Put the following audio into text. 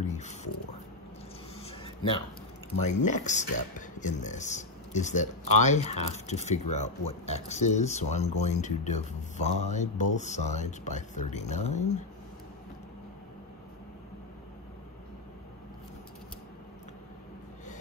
34. Now, my next step in this is that I have to figure out what x is, so I'm going to divide both sides by 39.